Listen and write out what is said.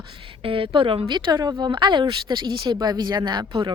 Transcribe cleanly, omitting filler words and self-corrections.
porą wieczorową, ale już też i dzisiaj była widziana porą.